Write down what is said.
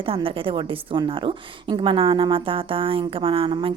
అందరికైతే వడ్డిస్తూ ఉన్నారు. ఇంక మా నాన్న, మా తాత, ఇంకా మా నాన్నమ్మ.